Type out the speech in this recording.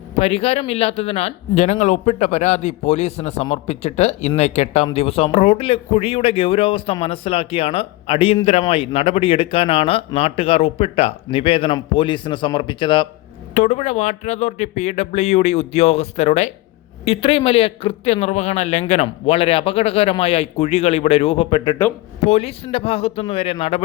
പരിഹാരമില്ലാത്തതിനാൽ ജനങ്ങൾ ഒപ്പിട്ട പരാതി പോലീസിന് സമർപ്പിച്ചിട്ട് ഇന്നേക്ക് എട്ടാം ദിവസം. റോഡിലെ കുഴിയുടെ ഗൗരവാവസ്ഥ മനസ്സിലാക്കിയാണ് അടിയന്തരമായി നടപടിയെടുക്കാനാണ് നാട്ടുകാർ ഒപ്പിട്ട നിവേദനം പോലീസിന് സമർപ്പിച്ചത്. തൊടുപുഴ water authority PWD ഉദ്യോഗസ്ഥരുടെ ഇത്രയും വലിയ കൃത്യനിർവഹണ ലംഘനം, വളരെ അപകടകരമായ കുഴികൾ ഇവിടെ രൂപപ്പെട്ടിട്ടും പോലീസിന്റെ ഭാഗത്തുനിന്ന് വരെ നടപടി.